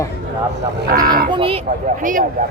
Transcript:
พวกนี้ อันนี้